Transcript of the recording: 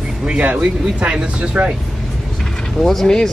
We timed this just right. It wasn't easy.